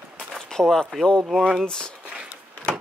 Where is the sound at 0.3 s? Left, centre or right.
Centre.